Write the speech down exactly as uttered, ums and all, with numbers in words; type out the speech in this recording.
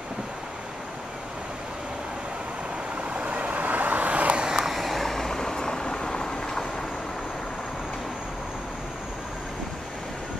(no speech)